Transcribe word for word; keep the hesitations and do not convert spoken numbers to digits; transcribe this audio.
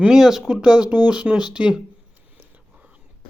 Миску для зручності.